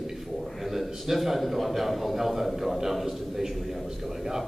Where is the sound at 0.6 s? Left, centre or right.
Centre.